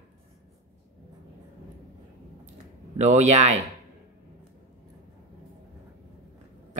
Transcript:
Độ dài.